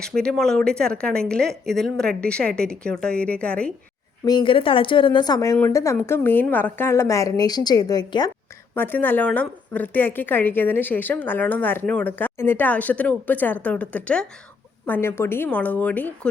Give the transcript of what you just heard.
കാശ്മീരി മുളക് പൊടി ചേർക്കുകയാണെങ്കിൽ ഇതിലും റെഡിഷ് ആയിട്ടിരിക്കും കേട്ടോ ഈ ഒരു കറി. മീൻകറി തിളച്ച് വരുന്ന സമയം കൊണ്ട് നമുക്ക് മീൻ വറക്കാനുള്ള മാരിനേഷൻ ചെയ്ത് വയ്ക്കാം. മത്തി നല്ലോണം വൃത്തിയാക്കി കഴുകിയതിന് ശേഷം നല്ലോണം വരഞ്ഞു കൊടുക്കാം. എന്നിട്ട് ആവശ്യത്തിന് ഉപ്പ് ചേർത്ത് കൊടുത്തിട്ട് മഞ്ഞൾപ്പൊടി, മുളക് പൊടി,